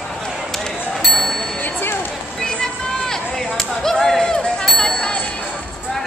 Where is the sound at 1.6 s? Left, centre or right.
Left.